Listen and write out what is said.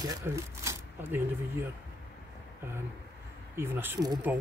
Get out at the end of a year. Even a small bulb.